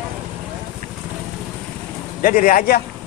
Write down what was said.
Udah diri aja.